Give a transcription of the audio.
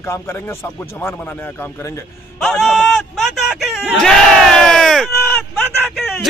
काम करेंगे, सबको जवान बनाने का काम करेंगे। भारत माता की जय। भारत माता की।